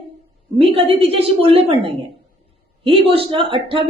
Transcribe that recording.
मी कधी तिच्याशी बोलले पण नाहीये. ही गोष्ट 28.